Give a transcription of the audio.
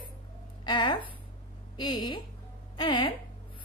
F, A, N.